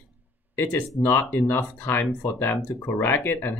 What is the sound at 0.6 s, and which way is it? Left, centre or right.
Speech, left.